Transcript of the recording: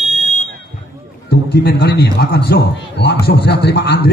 Tukimen kali ini lakukan so langsung saya terima Andre.